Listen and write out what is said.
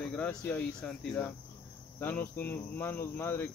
De gracia y santidad. Danos tus manos, Madre.